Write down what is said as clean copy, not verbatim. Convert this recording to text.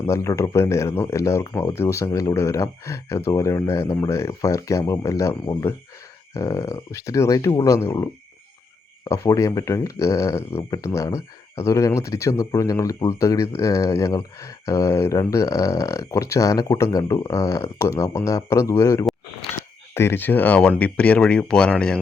നല്ലൊരു ട്രിപ്പ് തന്നെയായിരുന്നു. എല്ലാവർക്കും അവധി ദിവസങ്ങളിലൂടെ വരാം. അതുപോലെ തന്നെ നമ്മുടെ ഫയർ ക്യാമ്പും എല്ലാം ഉണ്ട്. ഇത്തിരി റേറ്റ് കൂടുതലാണെന്നേ ഉള്ളൂ. അഫോർഡ് ചെയ്യാൻ പറ്റുമെങ്കിൽ പറ്റുന്നതാണ്. അതുപോലെ ഞങ്ങൾ തിരിച്ചു വന്നപ്പോഴും ഞങ്ങൾ പുൽത്തകിടി ഞങ്ങൾ കുറച്ച് ആനക്കൂട്ടം കണ്ടു. അങ്ങ് അപ്പുറം ദൂരെ ഒരു തിരിച്ച് വണ്ടിപ്പെരിയാർ വഴി പോകാനാണ് ഞങ്ങൾ.